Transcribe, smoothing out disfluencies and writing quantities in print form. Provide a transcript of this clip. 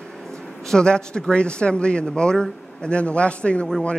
So that's the grate assembly and the motor. And then the last thing that we want